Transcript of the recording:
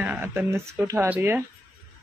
तनिष्क उठा रही है।